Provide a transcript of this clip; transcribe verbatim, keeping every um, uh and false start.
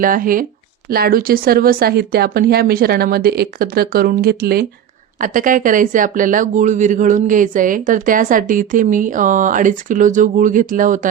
आहे. लाडूचे सर्व साहित्य आपण ह्या मिश्रणामध्ये एकत्र करून घेतले. आता काय करायचे, आपल्याला गूळ विरघळून घ्यायचा आहे. तर त्यासाठी इथे मी अडीच किलो जो गूळ घेतला होता.